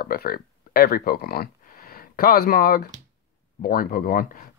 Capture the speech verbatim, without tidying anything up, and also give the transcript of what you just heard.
By every, every Pokemon. Cosmog, boring Pokemon.